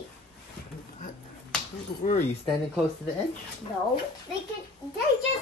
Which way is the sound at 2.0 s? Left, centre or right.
Left.